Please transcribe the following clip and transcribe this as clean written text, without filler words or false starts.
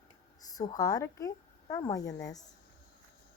Сухарики та майонез.